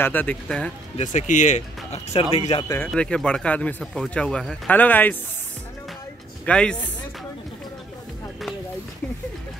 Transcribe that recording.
ज़्यादा दिखते हैं, जैसे कि ये अक्सर दिख जाते हैं। देखिए बड़का आदमी सब पहुंचा हुआ है। Hello guys, guys.